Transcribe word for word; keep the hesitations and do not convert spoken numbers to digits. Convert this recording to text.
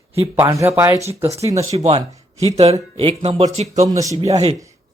ही पांढऱ्या पायाची कसली नशीबवान, ही तर एक नंबरची कमनशिबी आहे.